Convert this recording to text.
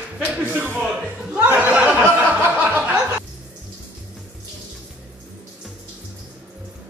Fett bist du geworden.